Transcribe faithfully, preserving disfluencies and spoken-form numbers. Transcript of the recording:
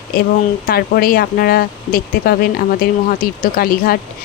এবং তারপরেই আপনারা দেখতে পাবেন আমাদের মহাতীর্থ কালীঘাট।